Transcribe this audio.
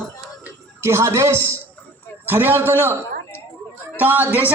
की हा देश खऱ्या अर्थानं का देशा.